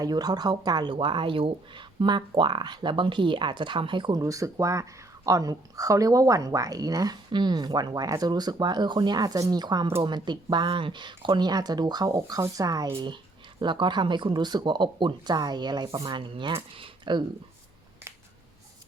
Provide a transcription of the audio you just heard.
อายุเท่าๆกันหรือว่าอายุมากกว่า แล้วบางทีอาจจะทำให้คุณรู้สึกว่าอ่อนเขาเรียกว่าหวั่นไหวนะหวั่นไหวอาจจะรู้สึกว่าเออคนนี้อาจจะมีความโรแมนติกบ้าง คนนี้อาจจะดูเข้าอกเข้าใจ แล้วก็ทำให้คุณรู้สึกว่าอบอุ่นใจอะไรประมาณอย่างเงี้ยเออ